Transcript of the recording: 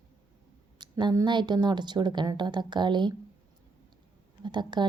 നന്നായിട്ടൊന്ന് ഉടച്ചു കൊടുക്കണം കേട്ടോ തക്കാളി. അപ്പോൾ തക്കാളി.